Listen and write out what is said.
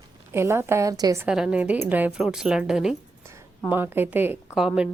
ఎలా తయారు చేశారనేది డ్రై ఫ్రూట్స్ లడ్డూని మాకైతే కామెంట్.